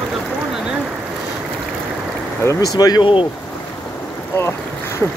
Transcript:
Da vorne, ne? Ja, dann müssen wir hier hoch. Oh.